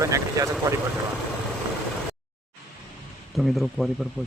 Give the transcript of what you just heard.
નીકળી ગયા છે કોરી પર જવા. તો મિત્રો, કોરી પર.